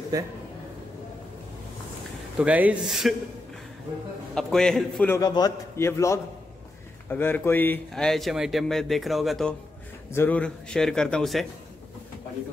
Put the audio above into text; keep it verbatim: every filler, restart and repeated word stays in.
सकते हैं। तो गाइज, आपको ये हेल्पफुल होगा बहुत ये व्लॉग। अगर कोई I H M I T M में देख रहा होगा तो ज़रूर शेयर करता हूँ उसे।